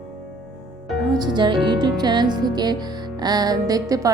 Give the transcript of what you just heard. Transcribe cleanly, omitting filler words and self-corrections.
হচ্ছে যারা YouTube channel থেকে দেখতে।